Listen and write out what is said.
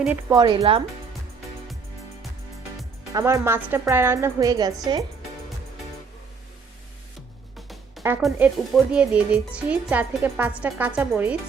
Minute পর এলাম। আমার মাছটা প্রায় রান্না হয়ে গেছে। এখন এর উপর দিয়ে দিয়ে দিচ্ছি 4 থেকে 5টা কাঁচামরিচ।